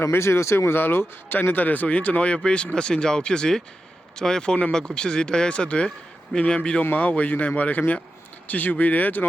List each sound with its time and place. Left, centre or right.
0.1 s speech: left
1.4 s speech: left